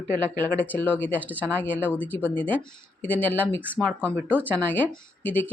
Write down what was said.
ಎಲ್ಲ ಕೆಳಗಡೆ ಚೆಲ್ಲೋಗಿದೆ, ಅಷ್ಟು ಚೆನ್ನಾಗಿ ಎಲ್ಲ ಉದುಕಿ ಬಂದಿದೆ. ಇದನ್ನೆಲ್ಲ ಮಿಕ್ಸ್ ಮಾಡ್ಕೊಂಬಿಟ್ಟು ಚೆನ್ನಾಗಿ ಇದಕ್ಕೆ.